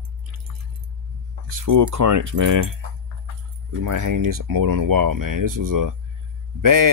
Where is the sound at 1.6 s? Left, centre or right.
Right.